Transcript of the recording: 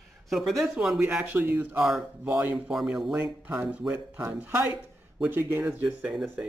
So for this one, we actually used our volume formula, length times width times height, which again is just saying the same.